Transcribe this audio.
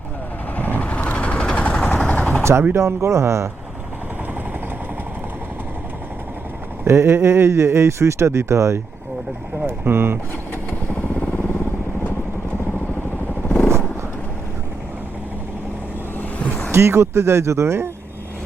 চাবিটা অন করো। হ্যাঁ, এই যে এই সুইচটা দিতে হয়। ওটা দিতে হয়। হুম। কি করতে চাইছো তুমি?